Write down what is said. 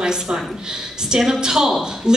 My spine. Stand up tall.